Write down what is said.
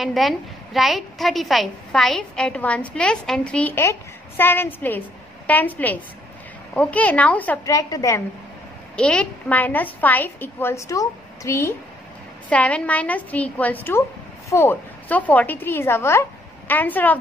And then write 35. 5 at ones place and 3 at sevens place, tens place. Okay, now subtract them. 8 minus 5 equals to 3, 7 minus 3 equals to 4. So 43 is our answer of